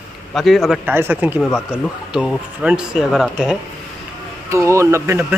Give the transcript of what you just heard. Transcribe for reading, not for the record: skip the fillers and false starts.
बाकी अगर tyre section की मैं बात कर लूँ तो फ्रंट से अगर आते हैं तो 90-90।